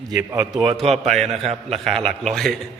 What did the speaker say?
หยิบเอาตัวทั่วไปนะครับ ราคาหลักร้อย